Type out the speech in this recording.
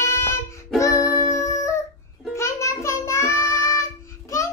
Blue. Panda, panda.